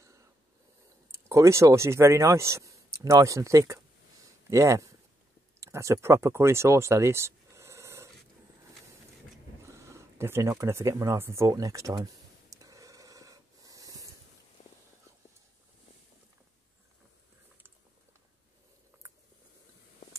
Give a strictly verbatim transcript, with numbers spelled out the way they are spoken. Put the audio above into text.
Curry sauce is very nice. Nice and thick. Yeah, that's a proper curry sauce, that is. Definitely not gonna forget my knife and fork next time.